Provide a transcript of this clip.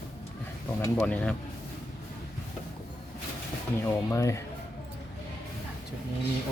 ตรงนั้นบนนี้นะครับ มีโอห์มไหม จุดนี้มี